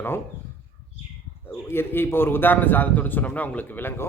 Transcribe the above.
இப்போ ஒரு உதாரண ஜாதகத்தோடு சொன்னோம்னா உங்களுக்கு விளங்கும்.